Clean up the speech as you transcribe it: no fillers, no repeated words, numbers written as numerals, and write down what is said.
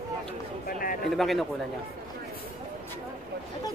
Sino bang kinukunan niya?